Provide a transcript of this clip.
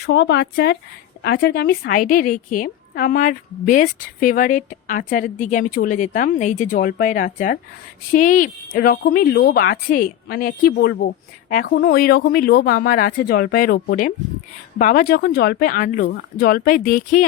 সব আচারকে আমি সাইডে রেখে আমার বেস্ট ফেভারেট আচারের দিকে আমি চলে যেতাম। এই যে জলপাইয়ের আচার, সেই রকমই লোভ আছে, মানে কি বলবো, এখনও ওই রকমই লোভ আমার আছে জলপাইয়ের ওপরে। বাবা যখন জলপাই আনলো, জলপাই দেখেই।